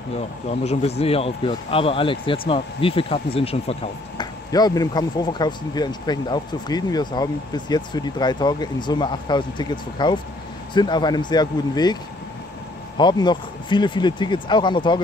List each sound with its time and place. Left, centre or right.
0.5 s speech: left